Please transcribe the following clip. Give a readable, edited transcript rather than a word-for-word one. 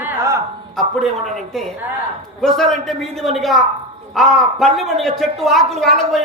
అప్పుడేమన్నాడంటే కొసలంటే మీది వనిగా ఆ పల్లి వనిగా చెట్టు ఆకులు వాళ్ళకు.